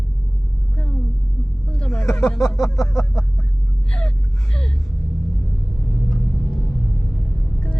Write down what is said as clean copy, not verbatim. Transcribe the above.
그냥 혼자 말 많이 한다고. 근데.